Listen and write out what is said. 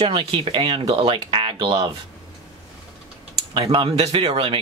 Generally keep like a glove. This video really makes